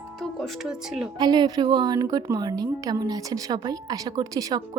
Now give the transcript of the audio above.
তো কষ্ট হচ্ছিল। Hello everyone, good morning. কেমন আছেন সবাই? আশা করছি সকলে।